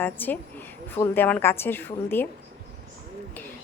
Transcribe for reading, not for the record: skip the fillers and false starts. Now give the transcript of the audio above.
আছে ফুল দিয়ে, আমার গাছের ফুল দিয়ে।